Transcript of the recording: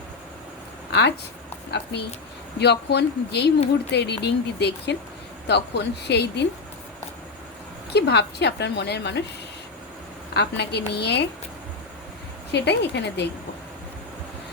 আজ আপনি যখন যেই মুহূর্তে রিডিংটি দেখছেন তখন সেই দিন কি ভাবছে আপনার মনের মানুষ আপনাকে নিয়ে, সেটাই এখানে দেখব।